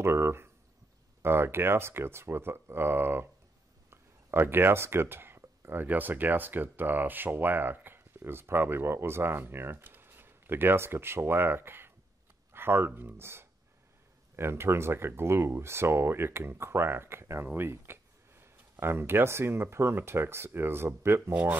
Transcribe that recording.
Older gaskets with a gasket, I guess a gasket shellac is probably what was on here. The gasket shellac hardens and turns like a glue, so it can crack and leak. I'm guessing the Permatex is a bit more